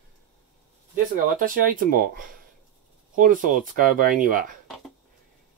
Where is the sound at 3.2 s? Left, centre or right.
Right.